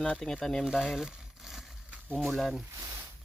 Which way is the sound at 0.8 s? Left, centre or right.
Centre.